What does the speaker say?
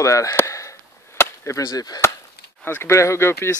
Där. I princip. Han ska börja hugga upp is.